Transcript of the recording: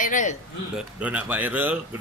Viral. Donat viral.